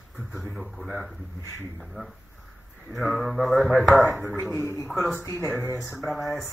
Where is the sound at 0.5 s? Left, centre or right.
Centre.